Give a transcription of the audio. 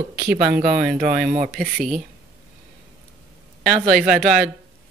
Keep on going, drawing more Pissy. Also, if I draw